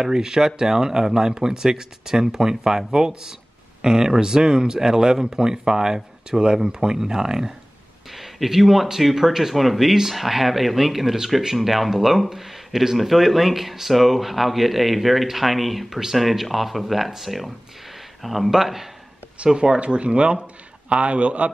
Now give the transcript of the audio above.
Battery shutdown of 9.6 to 10.5 volts, and it resumes at 11.5 to 11.9. If you want to purchase one of these, I have a link in the description down below. It is an affiliate link, so I'll get a very tiny percentage off of that sale. But so far it's working well. I will